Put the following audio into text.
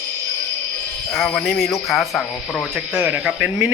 วันนี้มีลูกค้าสั่งโปรเจคเตอร์นะครับ เป็นมินิ